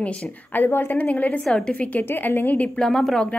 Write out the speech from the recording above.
അതുപോലെ തന്നെ നിങ്ങളൊരു സർട്ടിഫിക്കറ്റ് അല്ലെങ്കിൽ ഡിപ്ലോമ പ്രോഗ്രാം.